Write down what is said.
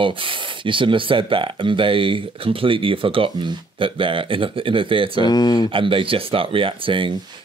You shouldn't have said that. And they completely have forgotten that they're in a theatre and they just start reacting.